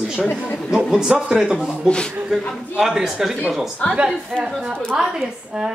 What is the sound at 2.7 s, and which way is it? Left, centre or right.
A woman's voice, centre.